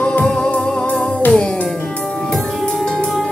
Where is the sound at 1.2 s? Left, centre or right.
Left.